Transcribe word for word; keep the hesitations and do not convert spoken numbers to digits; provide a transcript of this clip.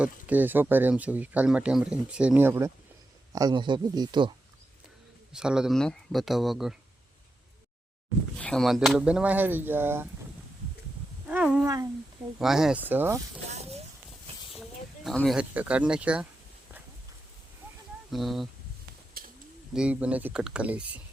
તે સોપારી એમ છે, કાલ માટે એમ એમ છે નહીં, આપણે આજમાં સોંપી દઈએ. તો ચાલો તમને બતાવું આગળ. આમાં દિલો બેન વાહે રહી ગયા, વાહે છે. અમે હટકે કાઢી નાખ્યા. હમ દેવી બનેથી કટકા લઈશી.